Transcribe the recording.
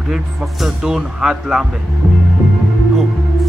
Gate फक्त 2 हात लांब आहे. हो.